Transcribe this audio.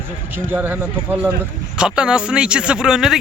İkinci yarı hemen toparlandık. Kaptan aslında 2-0 önüne de.